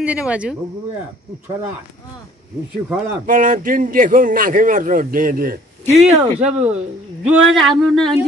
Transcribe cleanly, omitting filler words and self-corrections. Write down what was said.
दिनु बाजु। पुच्छरा खोला पला तिन देखो नाखै मात्र दे। के हो सब जोडा हाम्रो।